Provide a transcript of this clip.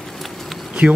気温。